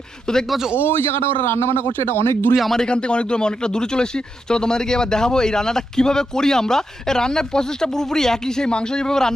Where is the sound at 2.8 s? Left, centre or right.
Left.